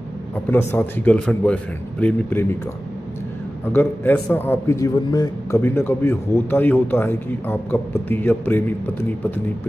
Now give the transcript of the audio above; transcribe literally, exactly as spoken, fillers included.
अपना साथी, girlfriend, boyfriend, प्रेमी, प्रेमिका। अगर ऐसा आपके जीवन में कभी ना कभी होता ही होता है कि आपका पति या प्रेमी, पत्नी, पत्नी।